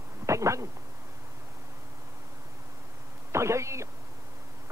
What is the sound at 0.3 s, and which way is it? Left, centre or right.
Speech, right.